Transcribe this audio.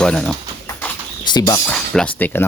Ano, sibak plastic ano.